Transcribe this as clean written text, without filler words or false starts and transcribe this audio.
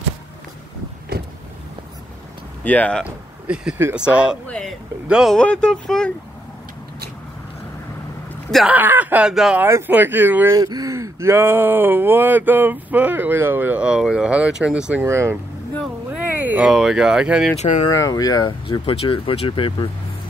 Yeah. So I win. No, what the fuck? Ah, no, I fucking win. Yo, what the fuck? Wait, no, wait, no. Oh, wait, no. How do I turn this thing around? No way. Oh my god, I can't even turn it around. But yeah, you put your paper.